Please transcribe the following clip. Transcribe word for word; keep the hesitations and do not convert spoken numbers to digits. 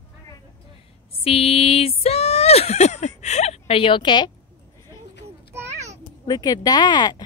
Caesar! Are you okay? Look at that. Look at that.